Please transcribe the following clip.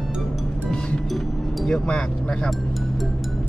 เยอะมากนะครับ